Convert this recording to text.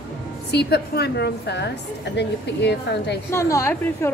So you put primer on first, and then you put your foundation. No, I prefer.